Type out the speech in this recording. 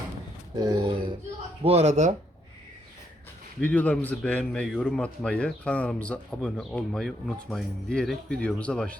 Bu arada videolarımızı beğenmeyi, yorum atmayı, kanalımıza abone olmayı unutmayın diyerek videomuza başlayalım.